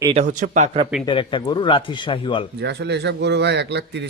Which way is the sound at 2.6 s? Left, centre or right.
Right.